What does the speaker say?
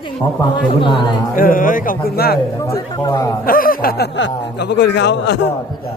ขอความกรุณา เออขอบคุณมาก นะครับเพราะว่าขวางทาง ขอบพระคุณครับ ก็ที่จะ